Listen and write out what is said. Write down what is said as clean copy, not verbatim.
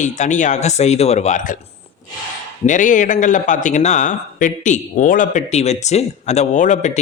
தனியாக செய்து வருவார்கள். நிறைய இடங்களில் பார்த்தீங்கன்னா பெட்டி, ஓலைப்பெட்டி வச்சு அந்த ஓலைப்பெட்டி.